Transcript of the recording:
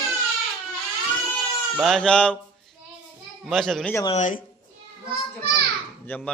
બસ આવ, મસ્ત હતું નહીં જમણવારી? જમવાનું.